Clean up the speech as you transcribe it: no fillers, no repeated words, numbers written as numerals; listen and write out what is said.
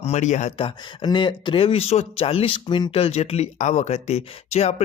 મળ્યા હતા અને 2340 ક્વિન્ટલ જેટલી આવક હતી, જે આપણે.